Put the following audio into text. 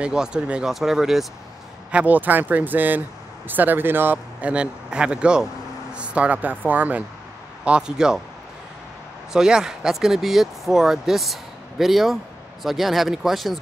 Megawatts, 30 megawatts, whatever it is. Have all the time frames in, you set everything up, and then have it go. Start up that farm and off you go. So yeah, that's going to be it for this video. So again, have any questions,